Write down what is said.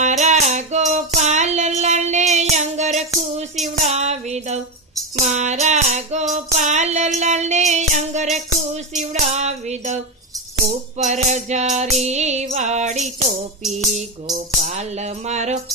મારા ગોપાલ લાલને અંગરખું સીવડાવી દઉં, મારા ગોપાલ લાલને અંગરખું સીવડાવી દઉં. ઉપર જરી વાળી ટોપી, ગોપાલ મારો.